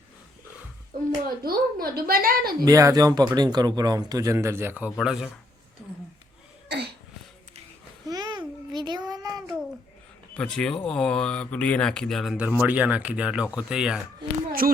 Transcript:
મોઢું મોઢું બનાવે. બે હાથે આમ પકડીને કરવું પડે, આમ તો જ અંદર જાય, ખબર પડે છે? વિડીયો બનાવો. પછી પેલું એ નાખી દે અંદર, મળિયા નાખી દે એટલે આખો તૈયાર. શું?